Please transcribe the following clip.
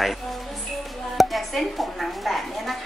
อย่างเส้นผมหนังแบบนี้นะคะ